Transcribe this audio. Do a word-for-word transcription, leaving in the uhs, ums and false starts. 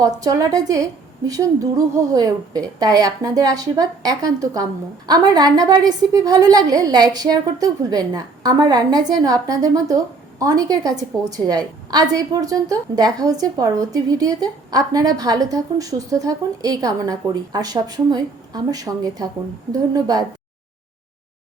পথ চলাটা যে ভীষণ দুরূহ হয়ে উঠবে। তাই আপনাদের আশীর্বাদ একান্ত কাম্য। আমার রান্না বা রেসিপি ভালো লাগলে লাইক, শেয়ার করতেও ভুলবেন না। আমার রান্না যেন আপনাদের মতো অনেকের কাছে পৌঁছে যায়। আজ এই পর্যন্ত, দেখা হচ্ছে পরবর্তী ভিডিওতে। আপনারা ভালো থাকুন, সুস্থ থাকুন, এই কামনা করি। আর সবসময় আমার সঙ্গে থাকুন। ধন্যবাদ।